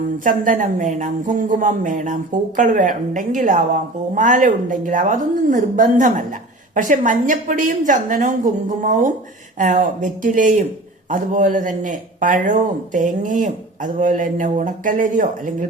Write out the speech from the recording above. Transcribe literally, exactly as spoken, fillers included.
ചന്ദനം വേണം, കുങ്കുമം വേണം, പൂക്കൾ ഉണ്ടെങ്കിലാവാം, പൂമാല ഉണ്ടെങ്കിലാവാം, അതൊന്നും നിർബന്ധമല്ല. പക്ഷെ മഞ്ഞപ്പൊടിയും ചന്ദനവും കുങ്കുമവും വെറ്റിലയും അതുപോലെ തന്നെ പഴവും തേങ്ങയും അതുപോലെ തന്നെ ഉണക്കലരിയോ അല്ലെങ്കിൽ.